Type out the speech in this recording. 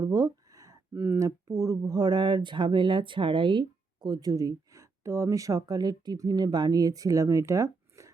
পুর ভরার ঝামেলা ছাড়াই কচুরি। তো আমি সকালের টিফিনে বানিয়েছিলাম এটা।